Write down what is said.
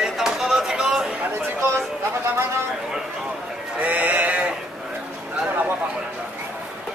Estamos todos, chicos. Vale, chicos, damos la mano. Hola, guapa.